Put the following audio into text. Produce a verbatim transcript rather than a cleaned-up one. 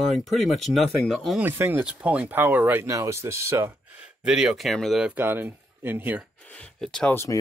Pretty much nothing. The only thing that's pulling power right now is this uh, video camera that I've got in, in here. It tells me.